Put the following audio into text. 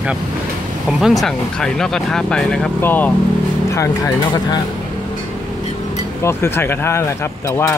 ครับ ผมเพิ่งสั่งไข่นอกกระทะไปนะครับ ก็ ทานไข่นอกกระทะ ก็คือไข่กระทะแหละครับ แต่ว่า